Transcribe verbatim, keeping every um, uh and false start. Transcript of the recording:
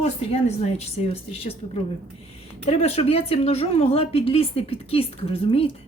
Острий, я не знаю, чи це острий, зараз попробуємо. Треба, щоб я цим ножом могла підлізти під кістку, розумієте?